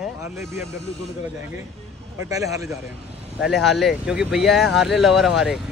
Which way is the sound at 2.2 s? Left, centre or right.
Centre.